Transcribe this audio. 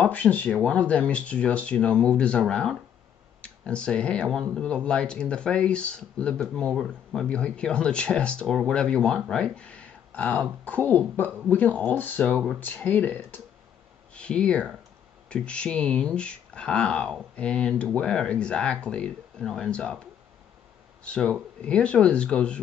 Options here. One of them is to just, you know, move this around and say, hey, I want a little light in the face, a little bit more maybe here on the chest or whatever you want, right? Cool, but we can also rotate it here to change how and where exactly, you know, ends up. So here's where this goes.